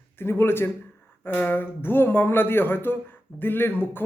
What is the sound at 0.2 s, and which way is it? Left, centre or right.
A man's voice, left.